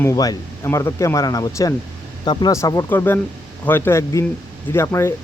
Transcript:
Mobile, আমার তো camera না, বুঝছেন? তো আপনারা সাপোর্ট করবেন, হয়তো একদিন যদি আপনার।